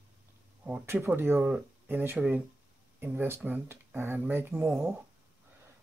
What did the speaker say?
or triple your initial investment and make more.